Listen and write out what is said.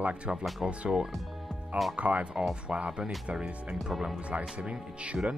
I like to have like also archive of what happened if there is any problem with Lifesaving. It shouldn't,